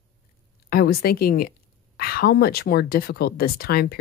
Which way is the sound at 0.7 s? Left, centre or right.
Left.